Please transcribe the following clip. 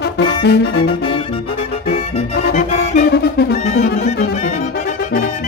(no speech)